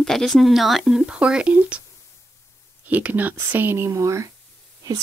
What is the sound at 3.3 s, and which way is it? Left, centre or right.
Speech, right.